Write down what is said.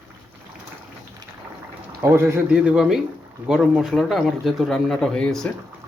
অবশেষে দিয়ে দেবো আমি গরম মশলাটা, আমার যেহেতু রান্নাটা হয়ে গেছে।